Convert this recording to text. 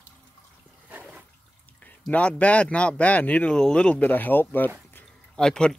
Not bad, not bad. Needed a little bit of help, but I put